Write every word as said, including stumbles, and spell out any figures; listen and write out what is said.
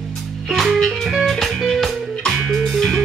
(no speech)